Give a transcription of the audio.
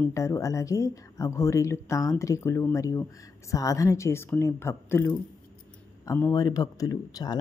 ఉంటారు. అలాగే అఘోరీలు, తాంత్రికులు మరియు సాధన చేసుకునే భక్తులు, అమ్మవారి భక్తులు చాలా.